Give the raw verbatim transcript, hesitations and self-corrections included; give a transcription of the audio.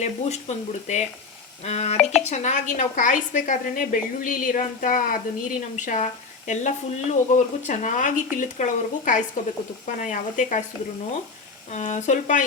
ಬೂಸ್ಟ್ ಬಂದ್ಬಿಡುತ್ತೆ. ಅದಕ್ಕೆ ಚೆನ್ನಾಗಿ ನಾವು ಕಾಯಿಸ್ಬೇಕಾದ್ರೇ ಬೆಳ್ಳುಳ್ಳಿಲಿರೋಂಥ ಅದು ನೀರಿನಂಶ ಎಲ್ಲ ಫುಲ್ ಹೋಗೋವರೆಗೂ, ಚೆನ್ನಾಗಿ ತಿಳಿದ್ಕೊಳ್ಳೋವರೆಗೂ ಕಾಯಿಸ್ಕೋಬೇಕು ತುಪ್ಪನ ಯಾವತ್ತೇ ಕಾಯಿಸಿದ್ರು. ಸ್ವಲ್ಪ.